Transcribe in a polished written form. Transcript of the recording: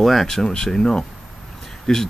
Relax. I want to say no. This is